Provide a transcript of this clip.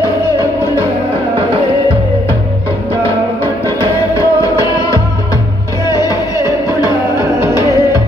बुलाए, वृंदावन देखो क्या कह के बुलाए।